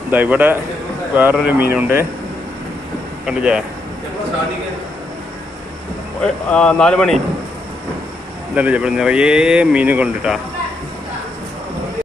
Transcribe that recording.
ഇതാ ഇവിടെ വേറൊരു മീനുണ്ട്, കണ്ടില്ലേ? 4 മണി. ഇതല്ലേ, ഇവിടെ നിറയെ മീനുകളുണ്ട് കേട്ടോ.